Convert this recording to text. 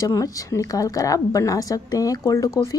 चम्मच निकाल कर आप बना सकते हैं कोल्ड कॉफ़ी।